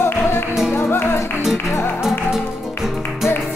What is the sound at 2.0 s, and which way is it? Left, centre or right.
Music, centre.